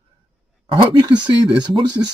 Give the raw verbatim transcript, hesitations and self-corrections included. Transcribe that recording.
I hope you can see this. What does it